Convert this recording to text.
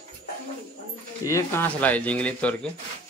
ये कहाँ से लाए जिंगली तोड़ के?